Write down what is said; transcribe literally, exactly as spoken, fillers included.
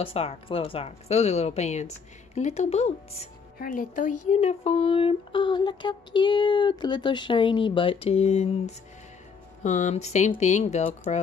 Socks, little socks. Those are little pants. And little boots. Her little uniform. Oh, look how cute. The little shiny buttons. Um, same thing, Velcro.